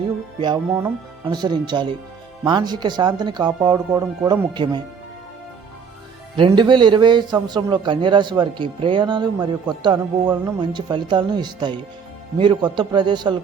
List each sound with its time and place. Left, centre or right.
0.3 s a man's voice: centre
6.3 s a man's voice: centre